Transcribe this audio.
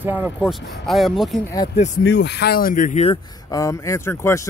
Town, of course, I am looking at this new Highlander here, answering questions.